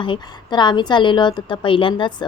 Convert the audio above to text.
आहे. तर आम्ही चाललेलो आहोत आता पहिल्यांदाच.